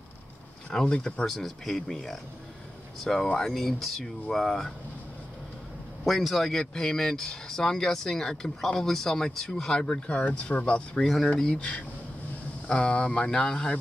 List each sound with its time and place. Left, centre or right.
0.7 s speech: centre
1.2 s speech: centre
6.0 s speech: centre
6.6 s speech: centre
10.1 s speech: left
11.0 s speech: centre
12.6 s speech: centre